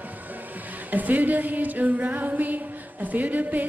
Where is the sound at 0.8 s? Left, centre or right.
Right.